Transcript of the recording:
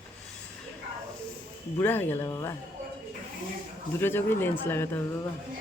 বুড়া হয়ে গেল বাবা, দুটো চোখেই লেন্স লাগাতে হবে বাবা।